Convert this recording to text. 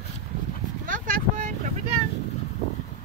Come on, Fox boy, drop it down.